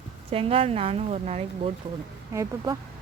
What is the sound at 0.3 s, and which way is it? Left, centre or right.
Speech, right.